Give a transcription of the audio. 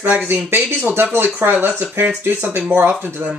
Magazine, babies will definitely cry less if parents do something more often to them.